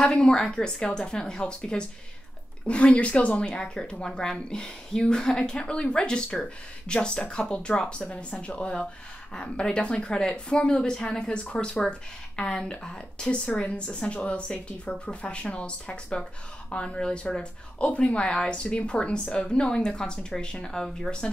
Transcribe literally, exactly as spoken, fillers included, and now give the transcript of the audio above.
Having a more accurate scale definitely helps, because when your scale's only accurate to one gram, you can't really register just a couple drops of an essential oil. Um, but I definitely credit Formula Botanica's coursework and uh, Tisserand's Essential Oil Safety for Professionals textbook on really sort of opening my eyes to the importance of knowing the concentration of your essential